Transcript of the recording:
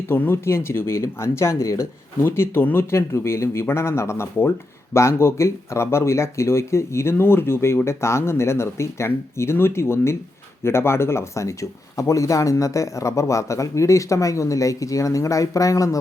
95 രൂപയിലും അഞ്ചാം ഗ്രേഡ് 192 രൂപയിലും വിപണനം നടന്നപ്പോൾ ബാങ്കോക്കിൽ റബ്ബർ വില കിലോയ്ക്ക് 200 രൂപയുടെ താങ്ങ് നിലനിർത്തി 201-ൽ ഇടപാടുകൾ അവസാനിച്ചു. അപ്പോൾ ഇതാണ് ഇന്നത്തെ റബ്ബർ വാർത്തകൾ. വീഡിയോ ഇഷ്ടമായെങ്കിൽ ഒന്ന് ലൈക്ക് ചെയ്യണം. നിങ്ങളുടെ അഭിപ്രായങ്ങളും.